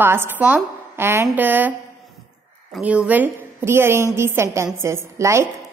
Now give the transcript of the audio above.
Past form and you will rearrange these sentences like.